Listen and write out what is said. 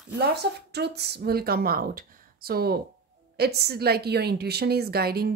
Lots of truths will come out. So it's like your intuition is guiding.